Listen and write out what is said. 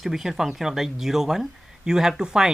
Distribution function of the 0 1. You have to find.